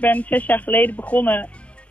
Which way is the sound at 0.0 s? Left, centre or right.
Left.